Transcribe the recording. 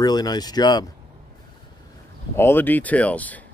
Really nice job. All the details.